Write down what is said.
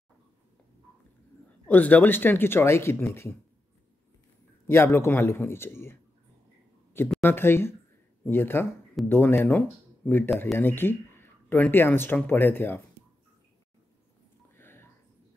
और उस double strand की चौड़ाई कितनी थी ये आप लोग को मालूम होनी चाहिए। कितना था ये? ये था 2 नैनोमीटर, यानी कि 20 आर्मस्ट्रांग पढ़े थे आप।